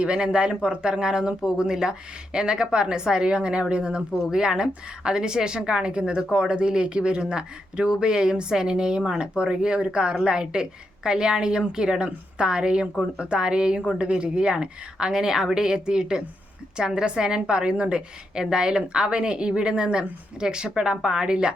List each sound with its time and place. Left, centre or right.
0.0 s speech: right